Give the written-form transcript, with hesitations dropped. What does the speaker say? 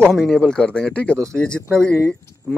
हम इनेबल कर देंगे, ठीक है दोस्तों। ये जितना भी।